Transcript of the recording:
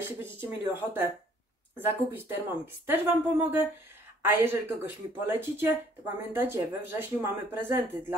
Jeśli będziecie mieli ochotę zakupić Thermomix, też Wam pomogę. A jeżeli kogoś mi polecicie, to pamiętajcie, we wrześniu mamy prezenty dla